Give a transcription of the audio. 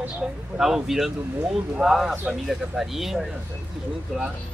Estavam virando o mundo lá, a família Catarina, tudo junto lá.